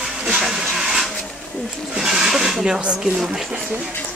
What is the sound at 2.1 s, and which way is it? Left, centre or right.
Speech, centre.